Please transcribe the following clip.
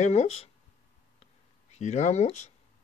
Giramos.